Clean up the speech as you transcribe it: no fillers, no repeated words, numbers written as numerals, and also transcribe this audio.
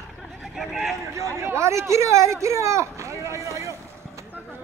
やりきるよ、やりきるよ。